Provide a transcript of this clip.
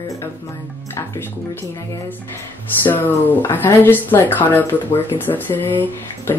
Of my after school routine, I guess. So I kind of just like caught up with work and stuff today, but